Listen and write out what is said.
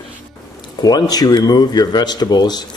Once you remove your vegetables